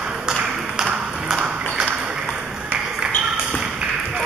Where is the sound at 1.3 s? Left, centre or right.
Centre.